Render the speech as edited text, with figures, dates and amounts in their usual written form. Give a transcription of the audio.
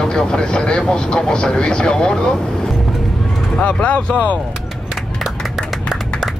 Lo que ofreceremos como servicio a bordo. ¡Aplauso!